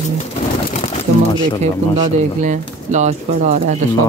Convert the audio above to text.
चमक देखें, कुंदा देख लें, लास्ट पर आ रहा है।